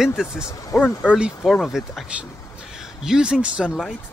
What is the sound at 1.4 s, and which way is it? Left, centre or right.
Speech, centre.